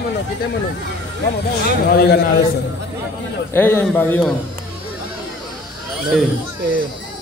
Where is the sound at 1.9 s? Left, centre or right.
Left.